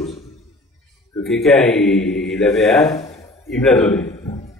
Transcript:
Que quelqu'un, il avait un, il me l'a donné.